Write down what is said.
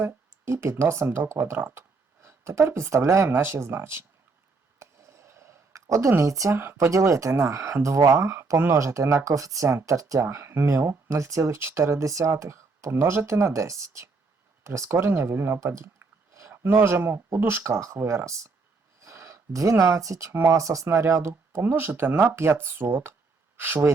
І підносимо до квадрату. Тепер підставляємо наші значення. Одиниця поділити на 2, помножити на коефіцієнт тертя μ 0,4, помножити на 10. Прискорення вільного падіння. Множимо у дужках вираз. 12 маса снаряду помножити на 500 швидкість.